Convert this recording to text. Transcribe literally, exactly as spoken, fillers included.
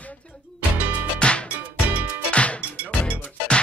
Nobody looks like.